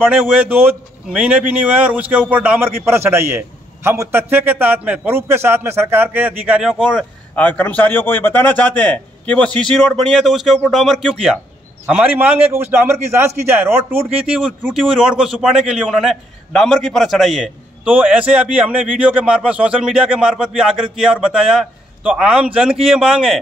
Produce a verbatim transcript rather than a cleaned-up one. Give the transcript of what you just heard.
बने हुए दो महीने भी नहीं हुए और उसके ऊपर डामर की परत चढ़ाई है। हम तथ्य के साथ में, प्रूफ के साथ में सरकार के अधिकारियों को और कर्मचारियों को ये बताना चाहते हैं कि वो सीसी रोड बनी है तो उसके ऊपर डामर क्यों किया। हमारी मांग है कि उस डामर की जांच की जाए। रोड टूट गई थी, उस टूटी हुई रोड को छुपाने के लिए उन्होंने डामर की परत चढ़ाई है। तो ऐसे अभी हमने वीडियो के मार्फत, सोशल मीडिया के मार्फत भी आग्रह किया और बताया। तो आम जन की ये मांग है।